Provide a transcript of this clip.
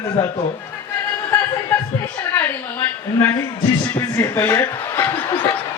जातो. करतच असेल तर स्पेशल गाडी मग. नाही, जीसीपीच घेतो एक.